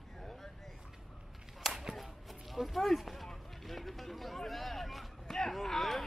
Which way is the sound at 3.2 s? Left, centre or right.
Centre.